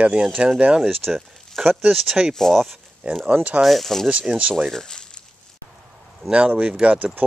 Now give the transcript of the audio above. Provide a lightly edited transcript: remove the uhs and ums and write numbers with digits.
Have the antenna down is to cut this tape off and untie it from this insulator. Now that we've got the pull